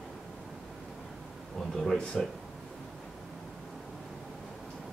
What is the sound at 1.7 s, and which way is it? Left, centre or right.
Speech, centre.